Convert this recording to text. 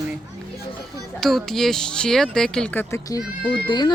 Тут є ще декілька таких будиночків.